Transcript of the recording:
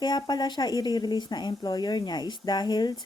Kaya pala siya i-release ng employer niya is dahil